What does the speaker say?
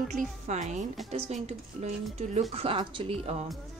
Fine. It is going to look actually.